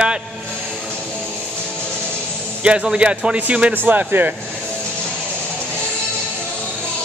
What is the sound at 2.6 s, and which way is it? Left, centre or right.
A man's voice, centre.